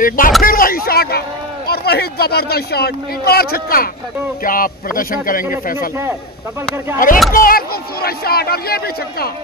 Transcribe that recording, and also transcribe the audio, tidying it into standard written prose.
एक बार फिर वही शॉट और वही जबरदस्त शॉट, एक और छक्का। क्या प्रदर्शन करेंगे फैसल? और एक और खूबसूरत शॉट और ये भी छक्का।